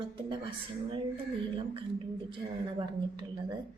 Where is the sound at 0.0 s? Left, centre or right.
Right.